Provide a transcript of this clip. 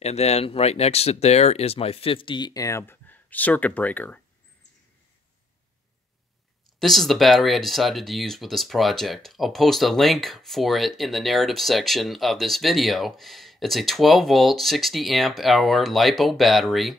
And then right next to it there is my 50 amp circuit breaker. This is the battery I decided to use with this project. I'll post a link for it in the narrative section of this video. It's a 12 volt, 60 amp hour LiPo battery.